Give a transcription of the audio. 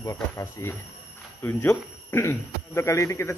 Bakal kasih tunjuk. Untuk kali ini kita